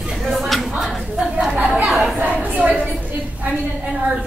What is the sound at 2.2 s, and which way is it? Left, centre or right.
Speech, right.